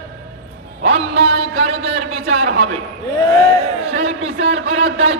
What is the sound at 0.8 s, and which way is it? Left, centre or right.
A man's voice, right.